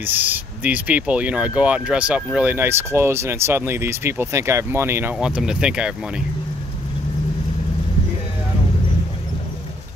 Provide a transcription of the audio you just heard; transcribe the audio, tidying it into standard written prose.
These people, you know, I go out and dress up in really nice clothes, and then suddenly these people think I have money, and I don't want them to think I have money. Yeah, I don't.